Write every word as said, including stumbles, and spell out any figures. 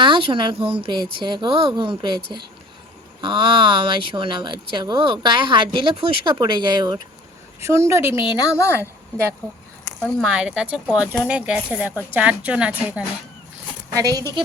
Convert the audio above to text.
সোনার ঘুম পেয়েছে গো, ঘুম পেয়েছে। আমার সোনা বাচ্চা গো, গায়ে হাত দিলে ফুসকা পড়ে যায় ওর। সুন্দরী মেয়ে না আমার। দেখো ওর মায়ের কাছে কজনে গেছে, দেখো চারজন আছে এখানে। আর এইদিকে।